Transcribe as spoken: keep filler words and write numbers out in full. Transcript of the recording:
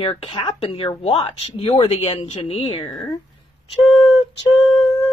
Your cap and your watch, you're the engineer. Choo-choo.